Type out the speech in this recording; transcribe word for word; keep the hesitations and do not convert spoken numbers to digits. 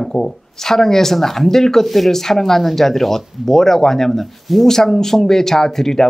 않고 사랑해서는 안 될 것들을 사랑하는 자들을 뭐라고 하냐면 우상숭배자들이라고.